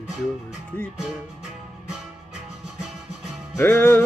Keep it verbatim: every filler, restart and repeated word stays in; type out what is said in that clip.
Sure keeping. And